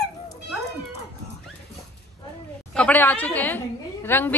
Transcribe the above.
कपड़े आ चुके हैं, रंग।